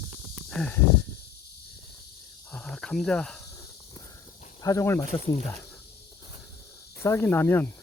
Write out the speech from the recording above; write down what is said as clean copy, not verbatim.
감자 파종을 마쳤습니다. 싹이 나면.